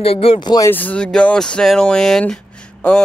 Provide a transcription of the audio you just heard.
A good place to go settle in.